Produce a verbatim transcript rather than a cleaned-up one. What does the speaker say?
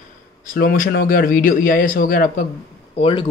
Slow motion हो गया और video E I S हो गया और आपका ओल्ड।